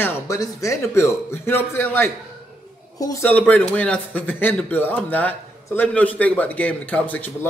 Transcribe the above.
But it's Vanderbilt. You know what I'm saying? Like, who celebrated win after Vanderbilt? I'm not. So let me know what you think about the game in the comment section below.